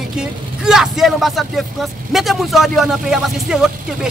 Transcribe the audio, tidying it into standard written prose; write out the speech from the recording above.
Kraze lanbasad de Frans, mete moun sa yo deyò nan peyi a paske se yo ki kenbe.